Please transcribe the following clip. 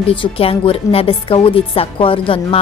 Biću kengur, nebeska udica, kordon,